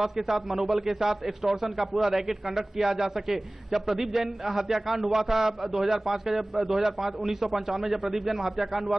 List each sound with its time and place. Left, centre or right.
0.0 s a man's voice: centre